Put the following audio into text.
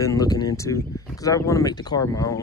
Been looking into, because I want to make the car my own.